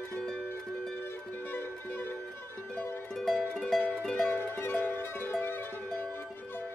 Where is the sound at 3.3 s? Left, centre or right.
Left.